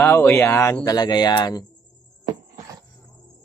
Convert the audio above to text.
Oo, yan. Talaga yan.